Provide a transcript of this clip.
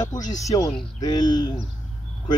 La posizion del